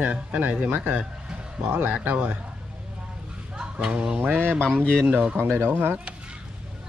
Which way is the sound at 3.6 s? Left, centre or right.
Centre.